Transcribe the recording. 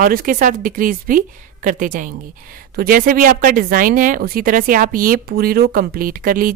और उसके साथ डिक्रीज भी करते जाएंगे। तो जैसे भी आपका डिज़ाइन है उसी तरह से आप ये पूरी रो कंप्लीट कर लीजिए।